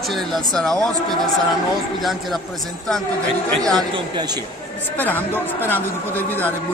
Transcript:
Cerella sarà ospite, saranno ospiti anche rappresentanti territoriali. È tutto un piacere. Sperando di potervi dare buone